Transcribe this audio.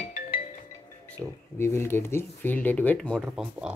So we will get the field at wet motor pump off.